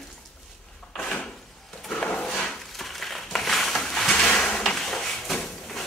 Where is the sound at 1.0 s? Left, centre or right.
Centre.